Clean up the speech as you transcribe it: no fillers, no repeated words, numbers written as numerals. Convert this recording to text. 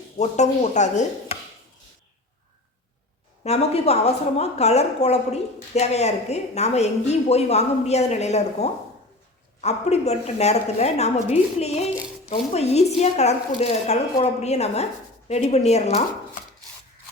ஒட்டவும் ஒட்டாது. நமக்கு இப்போ அவசரமாக கலர் கோலப்பொடி தேவையாக இருக்குது. நாம் எங்கேயும் போய் வாங்க முடியாத நிலையில் இருக்கோம். அப்படிப்பட்ட நேரத்தில் நாம் வீட்டிலையே ரொம்ப ஈஸியாக கலர் கோலப்பொடியை நம்ம ரெடி பண்ணிடலாம்.